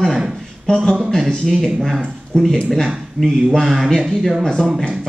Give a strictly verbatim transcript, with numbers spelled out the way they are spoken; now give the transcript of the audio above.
อะไร เพราะเขาต้องการจะชี้ให้เห็นว่าคุณเห็นไหมล่ะหนีวาเนี่ยที่จะต้องมาซ่อมแผงไฟ